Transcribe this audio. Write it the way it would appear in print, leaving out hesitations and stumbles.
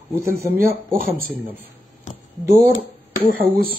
و350 الف. دور وحوس.